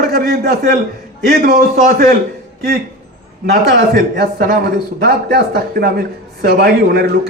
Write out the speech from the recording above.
आंबेडकर जयंती असेल, ईद महोत्सव असेल की नाताळ असेल, या सणामध्ये सुद्धा त्याच ताकदीने आम्ही सहभागी होणारे लोक.